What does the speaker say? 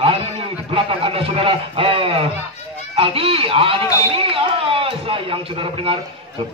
Kali ini di belakang Anda saudara Aldi kali ini sayang saudara pendengar.